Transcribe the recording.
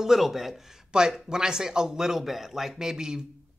A little bit, but when I say a little bit, like maybe